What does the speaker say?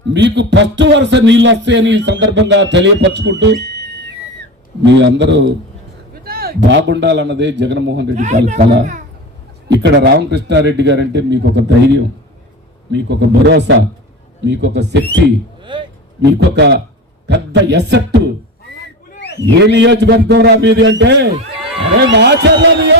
మీకు ఫస్ట్ వరుస నీళ్ళు వస్తాయని ఈ సందర్భంగా తెలియపరచుకుంటూ మీ అందరూ బాగుండాలన్నదే జగన్మోహన్ రెడ్డి గారి కల. ఇక్కడ రామకృష్ణారెడ్డి గారంటే మీకు ఒక ధైర్యం, మీకు ఒక భరోసా, మీకు ఒక శక్తి, మీకు ఒక పెద్ద ఎసెట్. ఏ నియోజకవర్గం రా మీది అంటే అరే మాచర్ల.